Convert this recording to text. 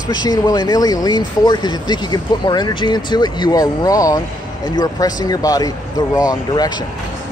Machine willy-nilly, lean forward because you think you can put more energy into it. You are wrong, and you are pressing your body the wrong direction.